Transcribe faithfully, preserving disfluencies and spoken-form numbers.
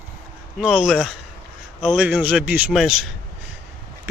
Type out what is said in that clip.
Ну, але, але він вже більш-менш.